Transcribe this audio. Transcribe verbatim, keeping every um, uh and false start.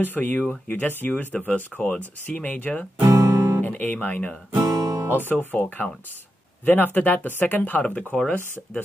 For you, you just use the verse chords C major and A minor, also four counts. Then after that, the second part of the chorus, the